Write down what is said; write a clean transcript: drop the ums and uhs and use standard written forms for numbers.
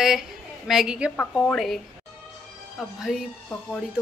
Maggi के पकौड़े। अब भाई पकौड़ी तो।